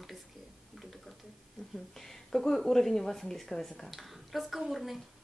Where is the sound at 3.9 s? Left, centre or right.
Centre.